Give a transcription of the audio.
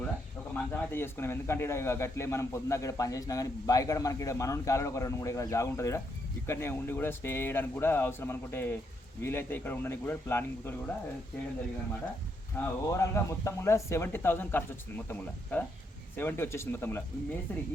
కూడా ఒక మంచం అయితే చేసుకున్నాం. ఎందుకంటే ఇక్కడ గట్లే మనం పొద్దున్న ఇక్కడ పని చేసినా కానీ బావి కాడ మనకి ఇక్కడ మనోని కాలంలో ఒక 2-3 ఎకరాల జాగా ఉంటుంది. ఇక్కడ ఇక్కడనే ఉండి కూడా స్టే చేయడానికి కూడా అవసరం అనుకుంటే వీలైతే ఇక్కడ ఉండడానికి కూడా ప్లానింగ్తో కూడా చేయడం జరిగింది అనమాట. ఓవరాల్గా మొత్తంలో 70,000 ఖర్చు వచ్చింది మొత్తంలో కదా, 70 వచ్చేసింది మొత్తంలో. ఈ మేస్త్రి.